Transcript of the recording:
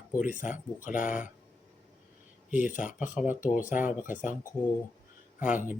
purisapuggalā, esa bhagavato sāvakasaṅgho, āhuneyyo